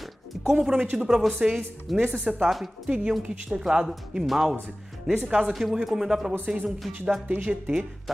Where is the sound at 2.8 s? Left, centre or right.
Right.